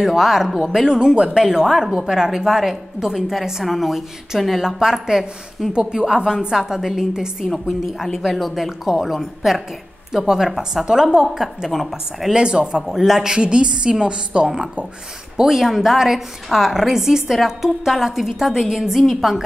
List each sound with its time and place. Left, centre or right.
0.0 s a woman's voice: centre
0.8 s a woman's voice: centre
1.4 s a woman's voice: centre
12.4 s a woman's voice: centre
12.8 s a woman's voice: centre
15.4 s a woman's voice: centre